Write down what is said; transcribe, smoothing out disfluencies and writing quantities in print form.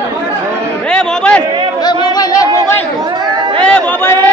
A mobile, mobile, mobile, A mobile.